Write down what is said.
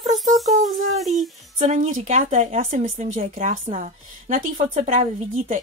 Naprosto kouzelný. Co na ní říkáte? Já si myslím, že je krásná. Na té fotce právě vidíte.